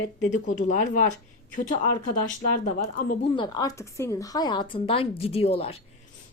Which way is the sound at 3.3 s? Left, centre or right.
Centre.